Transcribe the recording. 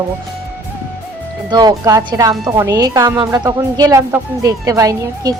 তো গাছের আম তো অনেক আম, আমরা তখন গেলাম, তখন দেখতে পাইনি, আর কি।